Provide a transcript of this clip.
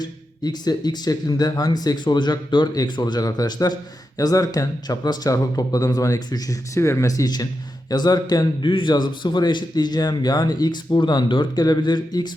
X'e x şeklinde hangisi eksi olacak? 4 eksi olacak arkadaşlar. Yazarken çapraz çarpıp topladığım zaman eksi 3x'i vermesi için yazarken düz yazıp 0'a eşitleyeceğim. Yani x buradan 4 gelebilir. X